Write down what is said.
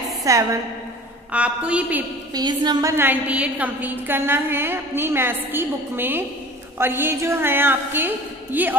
7। आपको ये page number 98 complete करना है अपनी मैथ्स की बुक में। और ये जो है आपके ये।